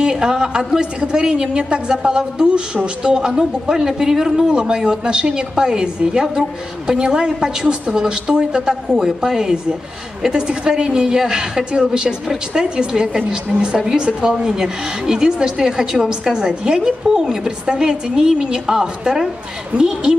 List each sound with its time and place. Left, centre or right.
0.0 s a woman's voice: centre